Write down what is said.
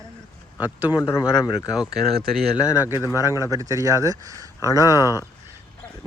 அத்துமன்ற மரம் இருக்கா? ஓகே, எனக்கு தெரியலை, எனக்கு இது மரங்களை பற்றி தெரியாது. ஆனால்.